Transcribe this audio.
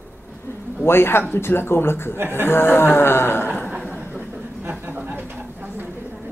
Waihak tu celaka Melaka.